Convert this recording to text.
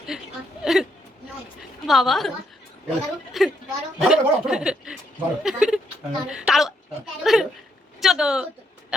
বাবা। 13, 14।